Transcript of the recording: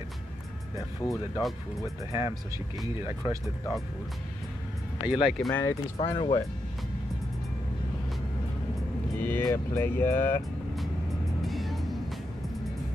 That food, the dog food with the ham, so she could eat it. I crushed the dog food. How you like it, man? Everything's fine or what? Yeah, player.